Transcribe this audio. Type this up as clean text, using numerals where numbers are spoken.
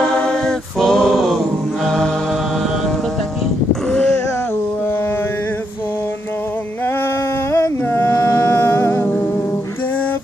E founga. Te au ʻa e fonongaʻanga, te